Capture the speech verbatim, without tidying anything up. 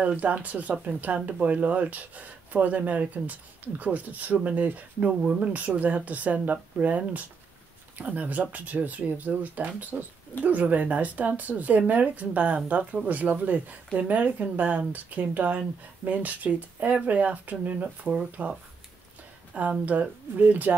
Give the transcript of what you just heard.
Held dances up in Clandeboye Lodge for the Americans. And of course, there's so many, no women, so they had to send up Wrens. And I was up to two or three of those dances. Those were very nice dances. The American band, that what was lovely. The American band came down Main Street every afternoon at four o'clock. And uh, real jazz.